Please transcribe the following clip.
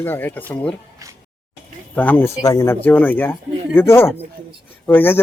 एटा समोर. तर आमने सुद्धा जेवण हो गया. दिदो हो गया.